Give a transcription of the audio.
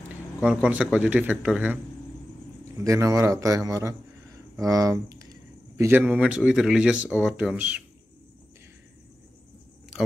कौन कौन सा पॉजिटिव फैक्टर है। Then हमारा आता है हमारा peasant movements with religious overtones.